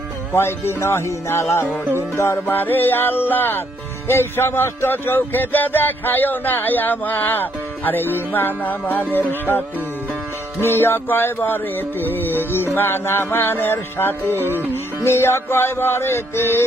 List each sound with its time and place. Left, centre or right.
0.3 s music: left
2.5 s speech: left
15.0 s music: left